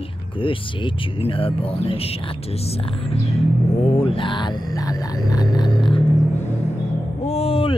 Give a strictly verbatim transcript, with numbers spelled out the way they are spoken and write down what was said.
Que c'est une bonne chatte, ça. Oh là là là là là là. Oh.